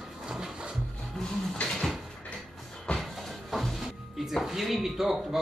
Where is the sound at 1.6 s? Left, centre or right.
Centre.